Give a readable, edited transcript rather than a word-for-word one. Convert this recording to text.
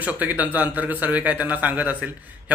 शकतो की त्यांचा अंतर्गत सर्वे काय त्यांना सांगत असेल. ह्या.